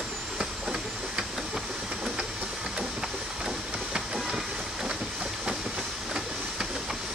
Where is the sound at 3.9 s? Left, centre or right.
Centre.